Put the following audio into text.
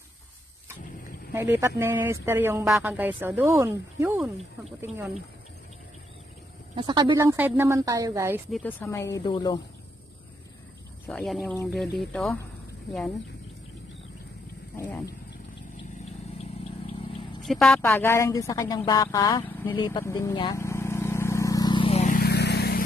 Nailipat ni Mister yung baka, guys. O, doon. Yun. Maputing yun. Nasa kabilang side naman tayo, guys. Dito sa may dulo. So, ayan yung view dito. Ayan. Ayan. Si Papa, galing din sa kanyang baka. Nilipat din niya. Ayan.